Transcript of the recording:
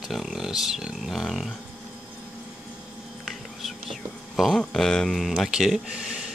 International. Close view. Bon, ok.